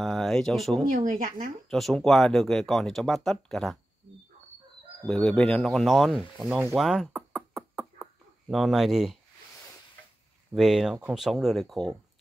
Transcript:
Ấy cháu xuống. Nhiều người dặn lắm. Cháu xuống qua được còn thì cháu bắt tất cả nào. Bởi vì bên đó nó còn non quá. Non này thì về nó không sống được thì khổ.